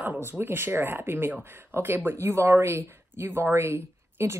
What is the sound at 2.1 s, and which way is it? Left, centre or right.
Speech, right.